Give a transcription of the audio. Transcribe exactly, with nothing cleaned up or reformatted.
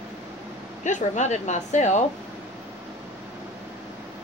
Just reminded myself.